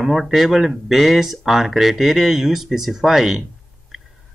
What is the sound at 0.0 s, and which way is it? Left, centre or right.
A man's voice, centre.